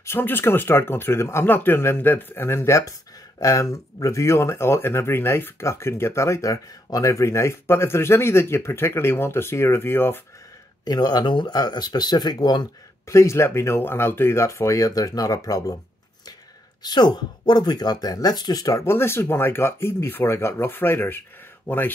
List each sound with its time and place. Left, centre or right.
0.0 s speech: left
10.9 s speech: left
13.1 s speech: left
16.8 s speech: left
18.9 s speech: left